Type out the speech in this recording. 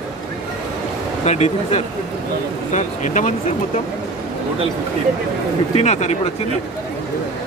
Sir DC sir, sir ఎంతమంది sir మొత్తం? Total 15. 15 sir ఇప్పుడు వచ్చింది?